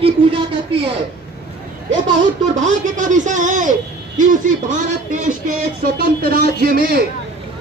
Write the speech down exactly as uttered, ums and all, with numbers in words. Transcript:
की पूजा करती है। ये बहुत दुर्भाग्य का विषय है कि उसी भारत देश के एक स्वतंत्र राज्य में।